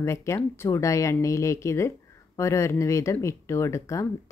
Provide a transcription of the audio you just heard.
വെക്കാം. ചൂടായ എണ്ണയിലേക്ക് ഇത് ഓരോരുന്ന് വീതം ഇട്ട് കൊടുക്കാം.